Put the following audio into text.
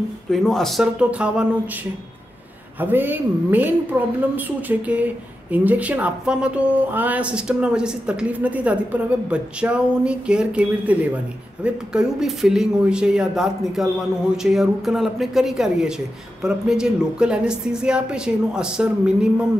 તો એનો અસર તો થવાનો જ છે. હવે મેઇન પ્રોબ્લેમ શું છે કે ઇન્જેક્શન આપવામાં તો આ સિસ્ટમના વજહથી તકલીફ નથી થતી, પણ હવે બચ્ચાઓની કેર કેવી રીતે લેવાની? હવે કયું બી ફિલિંગ હોય છે યા દાંત નિકાલવાનું હોય છે યા રૂટ કનાલ આપણે કરી કરીએ છીએ, પણ આપણે જે લોકલ એનેસ્થિઝિયા આપે છે એનો અસર મિનિમમ.